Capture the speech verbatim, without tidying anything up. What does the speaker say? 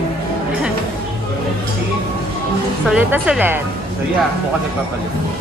So, let's see. Sulit na sulit. So yeah, bukas nagpapalit.